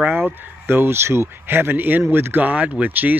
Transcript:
Proud, those who have an in with God, with Jesus.